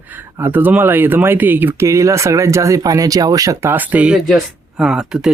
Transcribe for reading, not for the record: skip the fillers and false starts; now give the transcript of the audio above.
आता तुम्हाला हे तर माहिती आहे की केळीला सगळ्यात जास्त पाण्याची आवश्यकता असते. सगळ्यात जास्त. हां, तर.